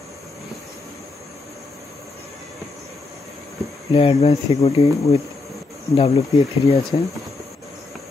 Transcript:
এটা advance security with WPA3 আছে।